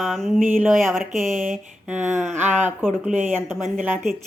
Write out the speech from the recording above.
మీలో ఎవరికి ఆ కొడుకులు ఎంతమంది ఇలా తెచ్చి.